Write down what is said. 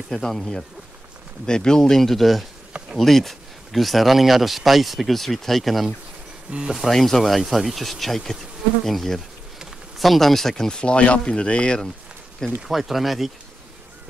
They're done here. They build into the lid because they're running out of space because we've taken them the frames away. So we just shake it in here. Sometimes they can fly up into the air and can be quite dramatic.